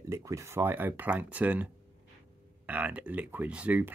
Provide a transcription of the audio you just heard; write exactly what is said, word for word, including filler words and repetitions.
Liquid phytoplankton and liquid zooplankton.